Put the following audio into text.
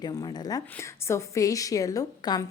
ಮಾಡಲ್ಲ. So facial.